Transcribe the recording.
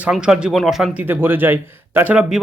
সংসার জীবন অশান্তিতে ভরে যায়। তাছাড়া।